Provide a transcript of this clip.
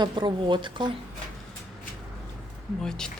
Проводка. Бачите.